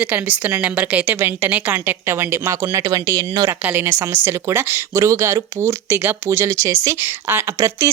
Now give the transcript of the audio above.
కనిపిస్తున్న నెంబర్కి అయితే వెంటనే కాంటాక్ట్ అవ్వండి. మాకున్నటువంటి ఎన్నో రకాలైన సమస్యలు కూడా గురువుగారు పూర్తిగా పూజలు చేసి ప్రతి